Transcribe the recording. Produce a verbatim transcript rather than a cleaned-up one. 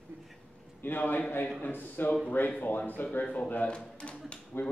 You know, I, I am so grateful. I'm so grateful that we were.